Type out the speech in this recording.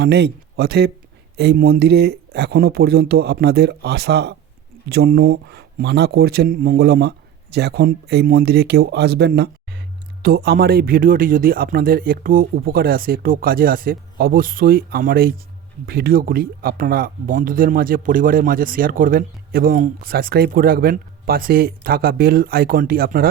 নেই। অতএব এই মন্দিরে এখনও পর্যন্ত আপনাদের আসা জন্য মানা করছেন মঙ্গলামা, যে এখন এই মন্দিরে কেউ আসবেন না। তো আমার এই ভিডিওটি যদি আপনাদের একটুও উপকারে আসে, একটুও কাজে আসে, অবশ্যই আমার এই ভিডিওগুলি আপনারা বন্ধুদের মাঝে, পরিবারের মাঝে শেয়ার করবেন এবং সাবস্ক্রাইব করে রাখবেন। পাশে থাকা বেল আইকনটি আপনারা।